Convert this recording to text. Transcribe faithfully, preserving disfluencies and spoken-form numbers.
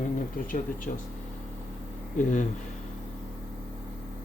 Не втрачати час. Е,